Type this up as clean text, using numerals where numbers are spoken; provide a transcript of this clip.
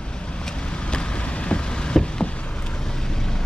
(no speech)